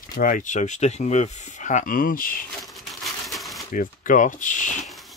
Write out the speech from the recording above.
Right, so sticking with Hattons, we have got